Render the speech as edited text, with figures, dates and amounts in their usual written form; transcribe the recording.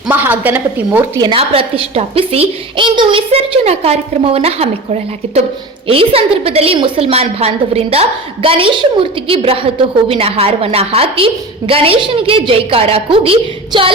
ಮಹಾಗಣಪತಿ ಮೂರ್ತಿಯನ್ನ ಪ್ರತಿಷ್ಠಾಪಿಸಿ ಇಂದು ವಿಸರ್ಜನಾ ಕಾರ್ಯಕ್ರಮವನ್ನು ಹಮ್ಮಿಕೊಳ್ಳಲಾಗಿತ್ತು. ಈ ಸಂದರ್ಭದಲ್ಲಿ ಮುಸಲ್ಮಾನ್ ಬಾಂಧವರಿಂದ ಗಣೇಶ ಮೂರ್ತಿಗೆ ಬೃಹತ್ ಹೂವಿನ ಹಾರವನ್ನ ಹಾಕಿ ಗಣೇಶನಿಗೆ ಜೈಕಾರ ಕೂಗಿ.